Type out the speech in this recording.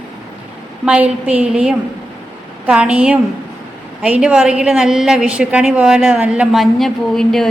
മയിൽപ്പീലിയും കണിയും അതിന്റെ പുറകിൽ നല്ല വിഷുക്കണി പോലെ നല്ല മഞ്ഞ പൂവിന്റെ.